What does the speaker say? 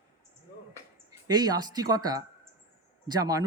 এই আস্তিকতা যা মানুষ।